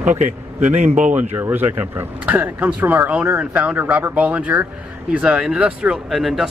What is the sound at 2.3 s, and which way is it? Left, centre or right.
Speech, right.